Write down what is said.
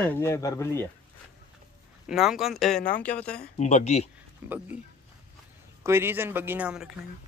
ये बर्बरी है। नाम कौन, नाम क्या बताया? बग्गी। बग्गी। कोई रीज़न बग्गी नाम रखने का?